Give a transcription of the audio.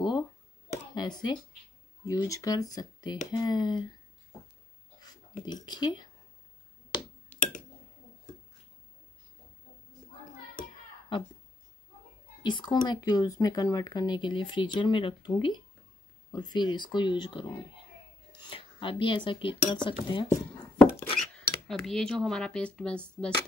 वो ऐसे यूज कर सकते हैं। देखिए, अब इसको मैं क्यूब्स में कन्वर्ट करने के लिए फ्रीजर में रख दूंगी और फिर इसको यूज करूंगी। आप भी ऐसा कर सकते हैं। अब ये जो हमारा पेस्ट बचता